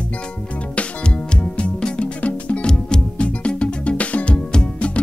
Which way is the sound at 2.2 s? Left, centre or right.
Left.